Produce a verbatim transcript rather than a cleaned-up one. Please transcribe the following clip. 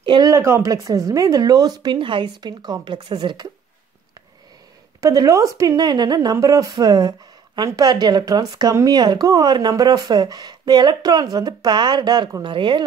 எல்லா காம்ப்ளெக்ஸஸ்லுமே இந்த low spin high spin complexes இருக்குது. இப்போ இந்த லோ ஸ்பின்னா என்னென்னா number of unpaired electrons கம்மியாக இருக்கும், R number of இந்த எலக்ட்ரான்ஸ் வந்து பேர்டாக இருக்கும் நிறைய.